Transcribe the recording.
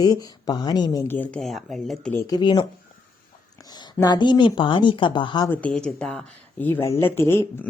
പാനി may Gir Gaya, വെള്ളത്തിലേക്ക് വീണു. നദി മേ പാനി കാ ബഹാവ് തേജ് താ. ഈ വെള്ളത്തിൽ